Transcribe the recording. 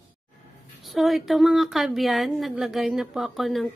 So ito mga kabyan, naglagay na po ako ng